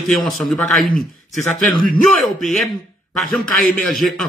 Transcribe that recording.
Yo ansanm, yo pa ka ini. Se sa k fè Linyon Ewopeyèn pa janm ka emèje.